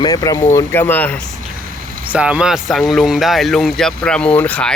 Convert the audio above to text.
ไม่ประมูลก็มา สามารถสั่งลุงได้ลุงจะประมูลขาย